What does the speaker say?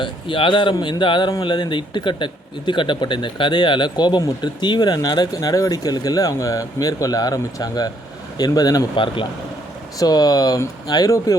ஆதாரம், எந்த ஆதாரமும் இல்லாத இந்த இட்டுக்கட்டப்பட்ட இந்த கதையால் கோபமுற்று தீவிர நடவடிக்கைகளை அவங்க மேற்கொள்ள ஆரம்பித்தாங்க என்பதை நம்ம பார்க்கலாம். ஸோ ஐரோப்பிய.